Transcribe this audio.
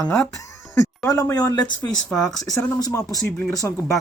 Angat. So, alam mo yon, let's face facts, isa rin naman sa mga posibleng rason kung bakit